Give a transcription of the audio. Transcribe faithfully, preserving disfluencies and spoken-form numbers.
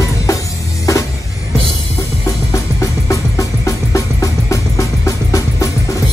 (no speech)